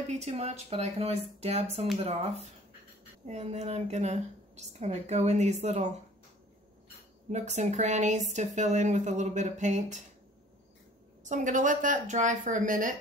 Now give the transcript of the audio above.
Might be too much, but I can always dab some of it off. And then I'm gonna just kind of go in these little nooks and crannies to fill in with a little bit of paint. So I'm gonna let that dry for a minute.